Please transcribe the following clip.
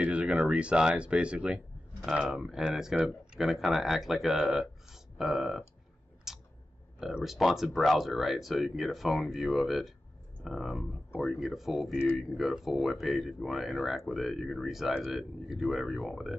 Pages are going to resize basically, and it's going to kind of act like a responsive browser, right? So you can get a phone view of it, or you can get a full view. You can go to full web page if you want to interact with it. You can resize it, and you can do whatever you want with it.